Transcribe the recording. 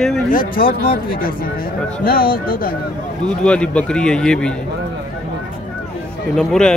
छोट मोट भी कर सकते हैं ना, और दूध वाली बकरी है ये भी जी। तो नंबर है।